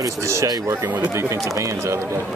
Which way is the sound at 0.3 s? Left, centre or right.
Right.